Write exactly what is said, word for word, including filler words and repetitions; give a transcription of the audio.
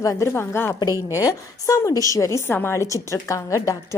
வந்துருவாங்க அப்படின்னு சாமுண்டீஸ்வரி சமாளிச்சிட்டு இருக்காங்க டாக்டர்.